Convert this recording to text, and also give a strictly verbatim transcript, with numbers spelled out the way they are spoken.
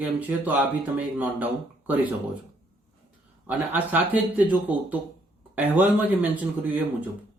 Game છે, તો આ બી તમે એક નોટ ડાઉન કરી શકો છો. અને આ સાથે જ તે જો કહું તો અહેવાલમાં જે મેન્શન કર્યું એ મુજબ.